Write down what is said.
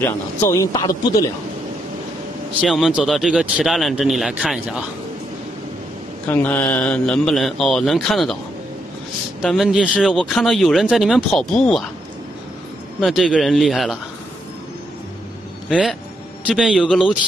这样的，噪音大的不得了。先我们走到这个铁栅栏这里来看一下啊，看看能不能哦，能看得到。但问题是我看到有人在里面跑步啊，那这个人厉害了。哎，这边有个楼梯。